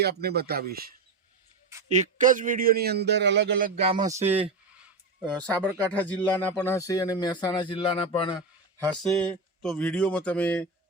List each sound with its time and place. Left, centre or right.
0.0 s a man's voice: right
4.0 s speech: centre
5.2 s speech: centre